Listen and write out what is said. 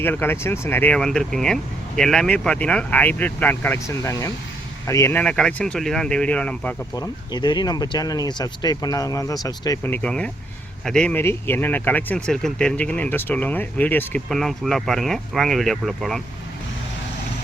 Collections நிறைய வந்திருக்குங்க. எல்லாமே பார்த்தீங்கன்னா hybrid plant collection தாங்க. அது என்னென்ன கலெக்ஷன் சொல்லி தான் இந்த வீடியோவில் நம்ம பார்க்க போகிறோம். இதுவரையும் நம்ம சேனலை நீங்கள் சப்ஸ்கிரைப் பண்ணாதவங்களா இருந்தால் சப்ஸ்கிரைப் பண்ணிக்கோங்க. அதேமாரி என்னென்ன கலெக்ஷன்ஸ் இருக்குன்னு தெரிஞ்சுக்கணும்னு இன்ட்ரெஸ்ட் உள்ளவங்க வீடியோ ஸ்கிப் பண்ணாமல் ஃபுல்லாக பாருங்கள். வாங்க வீடியோக்குள்ளே போகலாம்.